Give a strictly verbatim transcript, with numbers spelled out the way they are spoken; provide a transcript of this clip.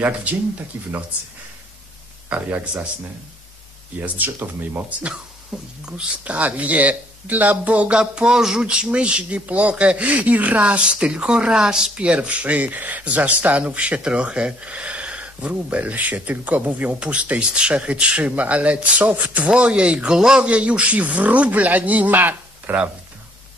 Jak w dzień, tak i w nocy. Ale jak zasnę, jest, że to w mej mocy. Gustawie, dla Boga porzuć myśli płoche i raz, tylko raz pierwszy zastanów się trochę. Wróbel się tylko, mówią, pustej strzechy trzyma, ale co w twojej głowie już i wróbla nie ma. Prawda.